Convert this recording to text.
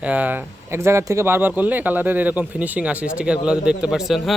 এক জায়গা থেকে বারবার করলে কালারের এরকম ফিনিশিং আসে স্টিকারগুলো দেখতে পাচ্ছেন। হ্যাঁ।